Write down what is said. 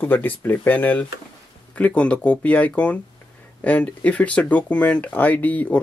To the display panel, click on the copy icon, and if it's a document ID or